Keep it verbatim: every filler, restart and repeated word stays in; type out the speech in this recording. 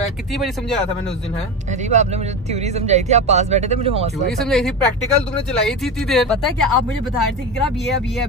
कितनी बारी समझाया था मैंने उस दिन है। अरे आपने मुझे थ्योरी समझाई थी, आप पास बैठे थे, मुझे हौसला थ्योरी समझाई थी, प्रैक्टिकल तुमने चलाई थी इतनी देर। पता है क्या आप मुझे बता रहे थे कि अब ये अब ये।